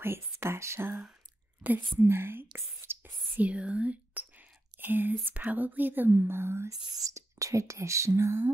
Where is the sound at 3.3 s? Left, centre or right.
Centre; by 6.6 s right.